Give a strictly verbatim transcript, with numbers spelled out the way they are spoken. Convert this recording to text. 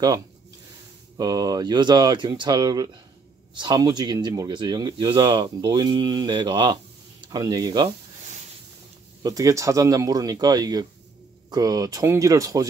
어, 여자 경찰 사무직인지 모르겠어요. 여자 노인네가 하는 얘기가 어떻게 찾았냐 물으니까 이게 그 총기를 소지.